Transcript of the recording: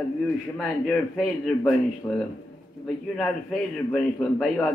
Yerushalayim, they're afraid of the Ribbono Shel Olam. But you're not afraid of the Ribbono Shel Olam. By you.